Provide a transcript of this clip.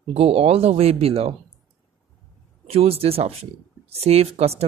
Go all the way below, choose this option, save custom.